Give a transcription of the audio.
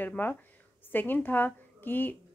Sharma. Second था कि